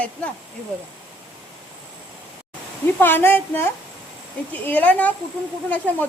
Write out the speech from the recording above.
आहेत ना, हे बघा, ही पानं आहेत ना, याला ना कुठून कुठून अशा.